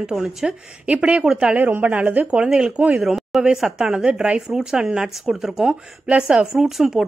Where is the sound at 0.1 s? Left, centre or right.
Centre.